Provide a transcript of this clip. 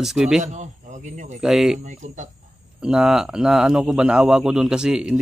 Squibby. Tawagin nyo kay may contact. Na ano ko ba, naawa ko doon kasi hindi.